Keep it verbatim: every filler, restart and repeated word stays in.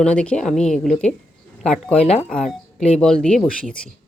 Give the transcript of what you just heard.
না দেখে আমি এগুলোকে কাঠকয়লা আর ক্লে বল দিয়ে বসিয়েছি।